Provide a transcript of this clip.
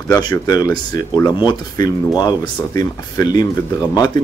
מוקדש יותר לעולמות הפילם נואר וסרטים אפלים ודרמטיים.